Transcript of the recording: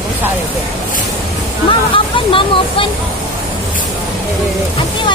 Mom, open, Mom, open. Auntie.